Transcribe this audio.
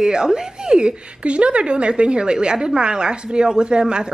Oh, maybe. Because you know they're doing their thing here lately. I did my last video with them.